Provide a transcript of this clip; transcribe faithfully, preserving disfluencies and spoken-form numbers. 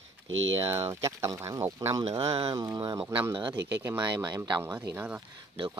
Thì uh, chắc tầm khoảng một năm nữa, một năm nữa thì cây cây mai mà em trồng thì nó được.